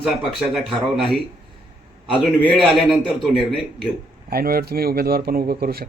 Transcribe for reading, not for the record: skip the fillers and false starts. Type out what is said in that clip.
पक्षाचा ठराव नाही. अजून वेळ आल्यानंतर तो निर्णय घेऊ. ऐनवेळेवर तुम्ही उमेदवार पण उभं करू शकता.